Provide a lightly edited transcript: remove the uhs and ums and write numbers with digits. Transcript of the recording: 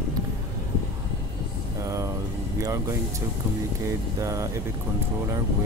We are going to communicate the Epic controller.